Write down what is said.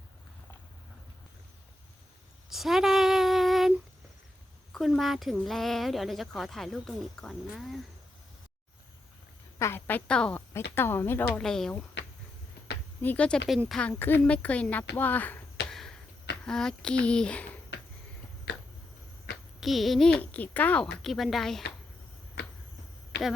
แชแดน คุณมาถึงแล้ว เดี๋ยวเราจะขอถ่ายรูปตรงนี้ก่อนนะ ไปไปต่อไปต่อไม่รอแล้ว นี่ก็จะเป็นทางขึ้นไม่เคยนับว่ากี่นี่กี่ก้าวกี่บันได แต่